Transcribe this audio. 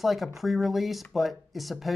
Like a pre-release, but it's supposed